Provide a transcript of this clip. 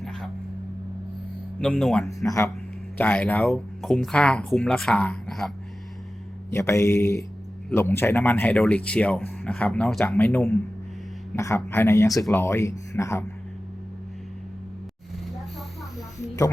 นะครับ นุ่มนวลนะครับ จ่ายแล้วคุ้มค่าคุ้มราคานะครับ อย่าไป หลงใช้น้ำมันไฮดรอลิกเชียวนะครับ นอกจากไม่นุ่ม นะครับ ภายในยังสึกหรออีกนะครับ